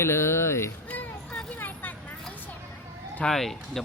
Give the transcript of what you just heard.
เลย พ่อพี่ไม้ปั่นมาให้แชมป์ ใช่เดี๋ยว